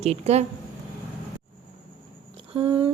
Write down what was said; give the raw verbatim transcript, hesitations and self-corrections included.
கேட்க, ஆ.